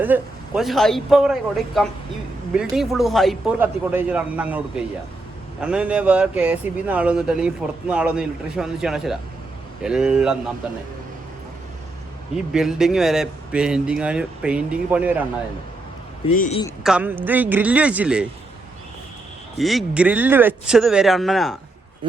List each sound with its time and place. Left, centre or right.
0.0 s speech: centre
12.5 s speech: centre
16.3 s a man's voice: centre
16.8 s speech: centre
19.5 s speech: centre